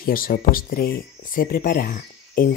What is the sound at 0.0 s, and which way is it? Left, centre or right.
Speech, left.